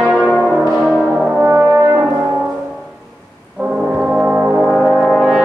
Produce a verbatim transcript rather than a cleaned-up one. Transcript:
(no speech)